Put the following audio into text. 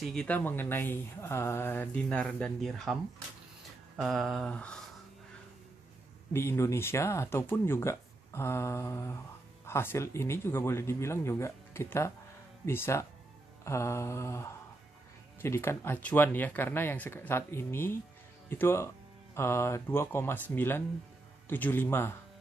Kita mengenai dinar dan dirham di Indonesia, ataupun juga hasil ini juga boleh dibilang juga kita bisa jadikan acuan ya, karena yang saat ini itu 2,975.